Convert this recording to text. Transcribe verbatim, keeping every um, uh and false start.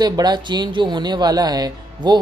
बड़ा चेंज जो होने वाला है वो।